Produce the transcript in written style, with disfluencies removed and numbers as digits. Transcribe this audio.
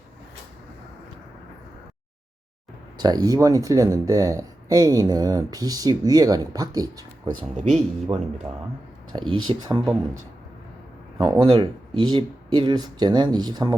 자, 2번이 틀렸는데 A는 BC 위에가 아니고 밖에 있죠. 그래서 정답이 2번입니다. 자, 23번 문제. 오늘 21일 숙제는 23번.